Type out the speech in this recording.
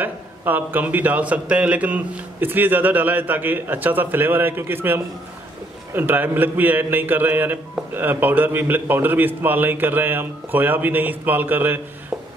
आप कम भी डाल सकते हैं, लेकिन इसलिए ज़्यादा डाला है ताकि अच्छा सा फ्लेवर है, क्योंकि इसमें हम ड्राई मिल्क भी ऐड नहीं कर रहे हैं, यानी पाउडर भी, मिल्क पाउडर भी इस्तेमाल नहीं कर रहे हैं, हम खोया भी नहीं इस्तेमाल कर रहे हैं।